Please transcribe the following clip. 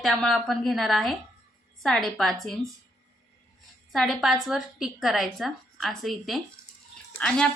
त्यामुळे आपण घेणार आहे 5.5 इंच. 5.5वर टिक करायचा असं इथे. आणि.